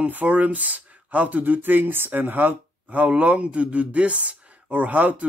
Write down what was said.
Forums how to do things and how long to do this or how to